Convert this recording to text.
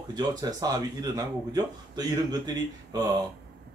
그죠? 제 사업이 일어나고, 그죠? 또 이런 것들이.